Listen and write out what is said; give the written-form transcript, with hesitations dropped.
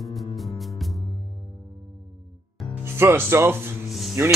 First off, you need